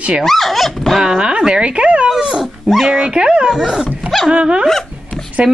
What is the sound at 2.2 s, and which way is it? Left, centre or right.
Speech, centre.